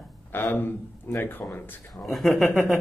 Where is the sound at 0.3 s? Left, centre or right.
Left.